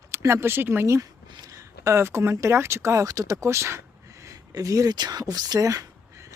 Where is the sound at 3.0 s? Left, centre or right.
Right.